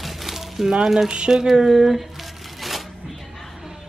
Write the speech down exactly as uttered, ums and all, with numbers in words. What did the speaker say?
Not enough sugar.